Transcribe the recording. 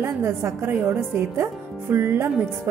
அந்த சர்க்கரையோடு சேர்த்து ஃபுல்லாக மிக்ஸ்.